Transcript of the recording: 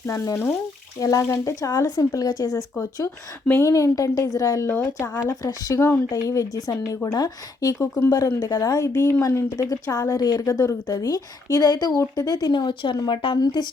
నేను ఎలాగంటే చాలా సింపుల్గా చేసేసుకోవచ్చు. మెయిన్ ఏంటంటే ఇజ్రాయెల్లో చాలా ఫ్రెష్గా ఉంటాయి వెజ్జెస్ అన్నీ కూడా. ఈ కుకుంబర్ ఉంది కదా, ఇది మన ఇంటి దగ్గర చాలా రేర్గా దొరుకుతుంది. ఇదైతే ఉట్టిదే తినేవచ్చు అనమాట, అంత.